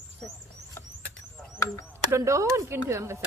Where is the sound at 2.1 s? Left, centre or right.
Right.